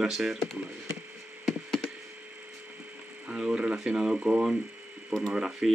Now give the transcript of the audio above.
Ser, vale, algo relacionado con pornografía.